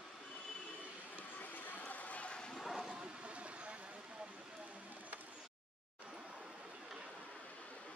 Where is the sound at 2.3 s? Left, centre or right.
Centre.